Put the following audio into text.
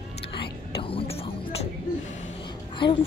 I don't